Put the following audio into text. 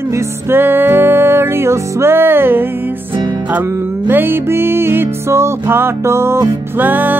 Mysterious ways, and maybe it's all part of plan.